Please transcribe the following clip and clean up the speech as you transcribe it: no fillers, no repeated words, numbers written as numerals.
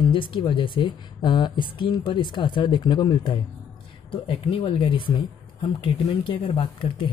Changes की वजह से स्किन पर इसका असर देखने को मिलता है। तो एक्ने वल्गैरिस में हम ट्रीटमेंट की अगर बात करते हैं।